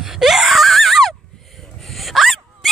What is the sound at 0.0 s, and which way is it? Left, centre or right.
Wail, centre.